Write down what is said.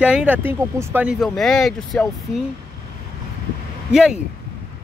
Se ainda tem concurso para nível médio, se é o fim. E aí?